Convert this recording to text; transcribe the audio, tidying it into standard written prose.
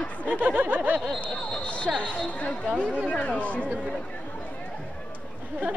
Shush. She's gonna be like.